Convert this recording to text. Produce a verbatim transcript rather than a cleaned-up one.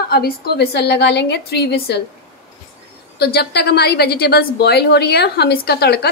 अब इसको विसल लगा लेंगे, थ्री विसल। तो जब तक हमारी वेजिटेबल्स बॉईल हो रही है हम इसका तड़का।